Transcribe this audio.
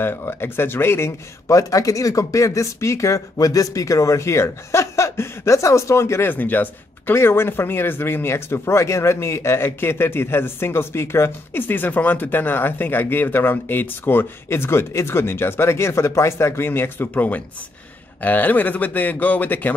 Exaggerating, but I can even compare this speaker with this speaker over here. That's how strong it is, ninjas. Clear win for me is the Realme X2 Pro. Again, Redmi K30, it has a single speaker. It's decent from 1 to 10. I think I gave it around 8 score. It's good. It's good, ninjas. But again, for the price tag, Realme X2 Pro wins. Anyway, let's go with the camera.